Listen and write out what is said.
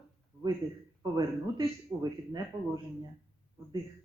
Видих. Повернутись у вихідне положення. Вдих.